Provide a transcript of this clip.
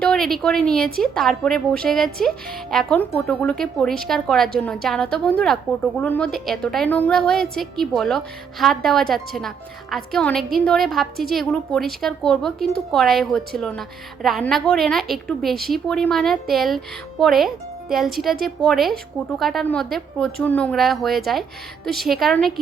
Ready করে নিয়েছি, তারপরে বসে গেছি এখন কোটোগুলোকে পরিষ্কার করার জন্য। জানো তো বন্ধুরা, কোটোগুলোর মধ্যে এতটাই নোংরা হয়েছে কি বলো, হাত দেওয়া যাচ্ছে না। আজকে অনেক দিন ধরে ভাবছি যে এগুলো পরিষ্কার করব, কিন্তু করাই হচ্ছিল না। রান্নাঘরে না একটু বেশি পরিমাণে তেল পড়ে, তেল ছিটা যে পড়ে কুটো কাটার মধ্যে প্রচুর নোংরা হয়ে যায়, তো সে কারণে।